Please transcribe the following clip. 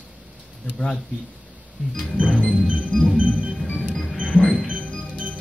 The Brad Pitt. Round 1. Fight.